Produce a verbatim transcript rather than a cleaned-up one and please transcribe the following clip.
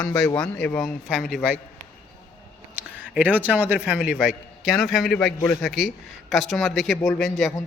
By one এবং family bike. এটা হচ্ছে আমাদের ফ্যামিলি বাইক। কেন ফ্যামিলি বাইক বলে থাকি? কাস্টমার দেখে বলবেন যে এখন।